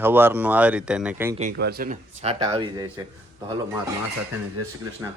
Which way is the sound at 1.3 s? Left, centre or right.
Right.